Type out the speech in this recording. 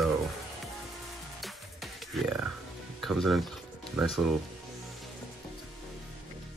So yeah, it comes in a nice little